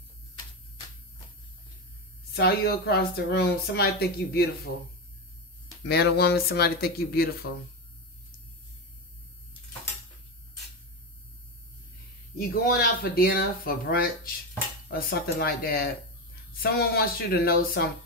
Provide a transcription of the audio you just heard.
Saw you across the room. Somebody think you beautiful. Man or woman, somebody think you beautiful. You going out for dinner, for brunch, or something like that. Someone wants you to know something.